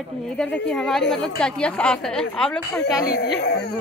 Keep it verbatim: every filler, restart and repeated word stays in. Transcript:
इधर देखिए हमारी मतलब चाचिया सास है, आप लोग पहचान लीजिए।